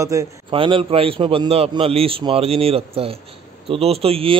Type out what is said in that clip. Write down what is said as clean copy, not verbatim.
है, final price में बंदा अपना लीस्ट मार्जिन ही रखता है। तो दोस्तों ये।